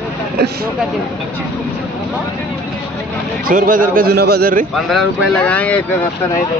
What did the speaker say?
चोर बाजार का जुना बाजार रे? 15 रुपए लगाएंगे, इससे सस्ता नहीं.